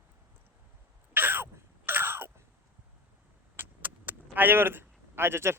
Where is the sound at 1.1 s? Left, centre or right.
Right.